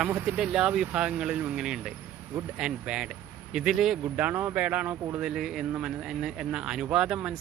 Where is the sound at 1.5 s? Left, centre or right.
Centre.